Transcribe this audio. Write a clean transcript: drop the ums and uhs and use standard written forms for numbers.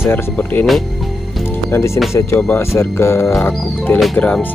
Share seperti ini. Dan di sini saya coba share ke akun Telegram.